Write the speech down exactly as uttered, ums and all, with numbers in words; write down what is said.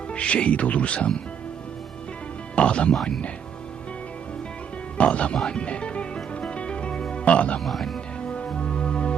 Şehit olursam ağlama anne, ağlama anne, ağlama anne.